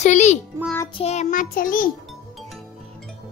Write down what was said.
मछली। म છે મછલી.